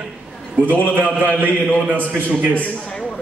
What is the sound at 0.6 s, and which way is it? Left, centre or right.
Speech, right.